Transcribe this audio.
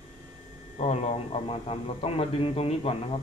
ก็ลองเอามาทำเราต้องมาดึงตรงนี้ก่อนนะครับ